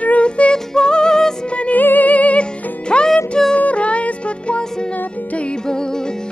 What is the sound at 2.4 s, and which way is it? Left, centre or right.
Music, left.